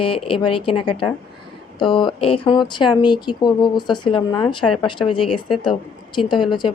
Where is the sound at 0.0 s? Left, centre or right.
Left.